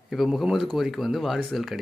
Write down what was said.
இப்போ முகமது கோரிக்கு வந்து வாரிசுகள் கிடையாது.